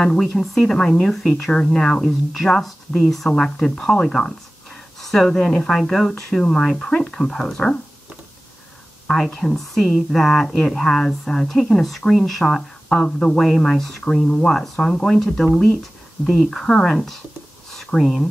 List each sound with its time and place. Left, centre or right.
0.0 s speech: centre
9.0 s speech: centre